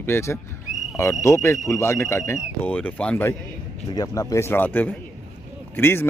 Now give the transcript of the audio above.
पेच है और 2 पेच फूलबाग ने काटे। तो इरफान भाई देखिए अपना पेच लड़ाते हुए क्रीज में।